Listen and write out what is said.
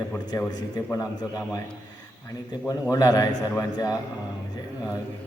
पुढच्या वर्षी, ते पण आमचं काम आहे आणि ते पण होणार आहे सर्वांच्या म्हणजे.